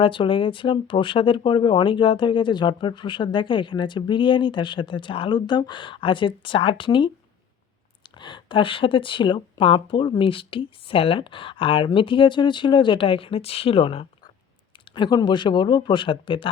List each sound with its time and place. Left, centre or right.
0.0 s speech: centre
8.2 s speech: centre